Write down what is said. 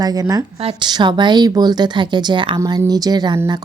লাগে না। বাট সবাই বলতে থাকে যে আমার নিজের রান্না।